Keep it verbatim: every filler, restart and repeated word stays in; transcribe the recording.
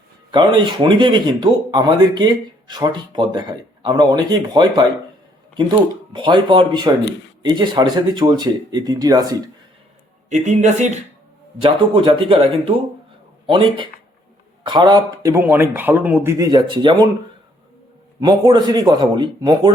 কারণ এই শনিদেবই কিন্তু আমাদেরকে সঠিক পথ দেখায়। আমরা অনেকেই ভয় পাই, কিন্তু ভয় পাওয়ার বিষয় নেই। এই যে সাড়ে সাতি চলছে এই তিনটি রাশির, এই তিন রাশির জাতক ও জাতিকারা কিন্তু অনেক খারাপ এবং অনেক ভালোর মধ্যে দিয়ে যাচ্ছে। যেমন মকর রাশিরই কথা বলি, মকর।